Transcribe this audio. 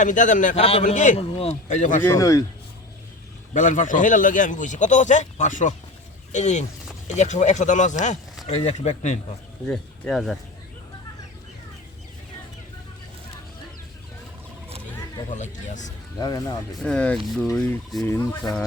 আমি দাদাম না, খারাপ করবেন কি? এই যে 500 বেলান 500। হেলার লগে আমি বইছি। কত আছে? 500। এই যে 100 দাম আছে, হ্যাঁ। এই যে 100 ব্যাগ নিন। এই যে 1000। কপালে কি আছে? যাবে না। 1 2 3 4।